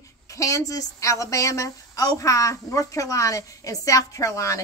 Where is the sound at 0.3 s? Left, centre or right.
Left.